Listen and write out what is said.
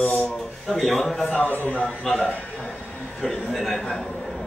多分山中さんはそんなまだ距離いってないと思う。